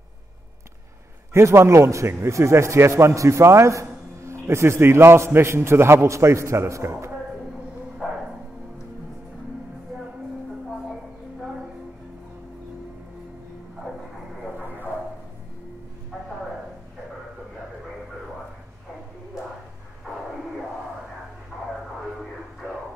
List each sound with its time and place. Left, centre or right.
1.3 s a man's voice: right